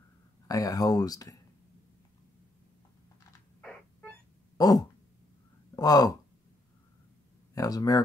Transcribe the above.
I got hosed. Oh! Whoa! That was a miracle.